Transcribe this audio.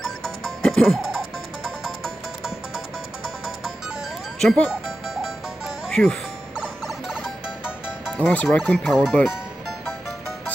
Jump up! Phew. I lost the raccoon power, but